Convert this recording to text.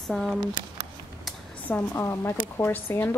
Some Michael Kors sandals.